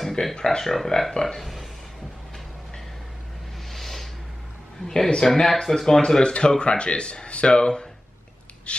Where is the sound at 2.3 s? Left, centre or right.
Centre.